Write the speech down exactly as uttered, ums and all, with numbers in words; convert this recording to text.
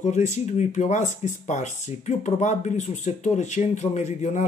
con residui piovaschi sparsi, più probabili sul settore centro-meridionale.